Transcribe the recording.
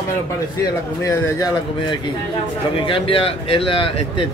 O menos parecida la comida de allá a la comida de aquí. Lo que cambia es la estética.